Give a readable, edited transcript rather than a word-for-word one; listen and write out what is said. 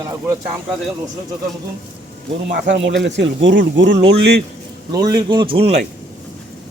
আর গরুর চামড়া দেখেন রসুনের চোতার মতন, গরু মাথার মডেলে ছিল, গরুর লল্লির কোনো ঝুল নাই।